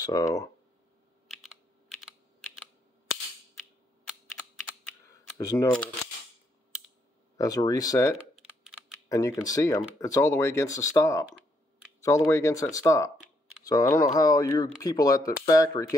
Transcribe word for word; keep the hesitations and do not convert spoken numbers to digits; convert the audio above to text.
So there's no, that's a reset, and you can see I'm, it's all the way against the stop. It's all the way against that stop. So I don't know how you people at the factory came